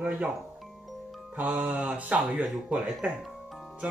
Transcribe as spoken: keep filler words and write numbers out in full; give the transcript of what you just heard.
个药，他下个月就过来带了。